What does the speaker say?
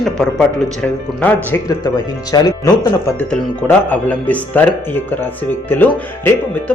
పొరపాట్లు జరగకుండా జాగ్రత్త వహించాలి. నూతన పద్ధతులను కూడా అవలంబిస్తారు. ఈ యొక్క రాశి వ్యక్తులు రేపు మిత